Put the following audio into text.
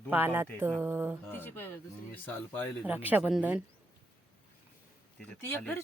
पालात मी साल पाहिले. रक्षाबंधन. ती एक घरी.